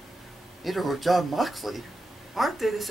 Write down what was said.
Neither were Jon Moxley. Aren't they the